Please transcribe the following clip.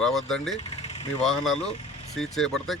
రావద్దండి, మీ వాహనాలు సీజ్ చేయబడతాయి.